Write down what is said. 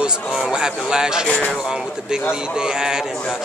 What happened last year with the big lead they had, and